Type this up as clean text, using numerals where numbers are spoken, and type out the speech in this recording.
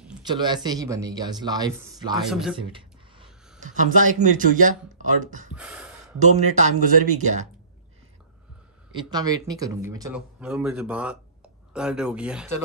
चलो ऐसे ही बनेगी आज लाइव लाइव ऐसे। हमजा एक मिर्च हुई है और 2 मिनट टाइम गुजर भी गया है, इतना वेट नहीं करूंगी मैं। चलो मेरे बात हो गया। चलो।